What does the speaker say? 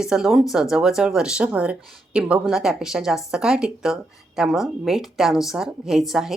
लोणचं जवळजवळ वर्षभर किंबहुना त्यापेक्षा जास्त काळ टिकतं, त्यामुळं मीठ त्यानुसार घ्यायचं आहे.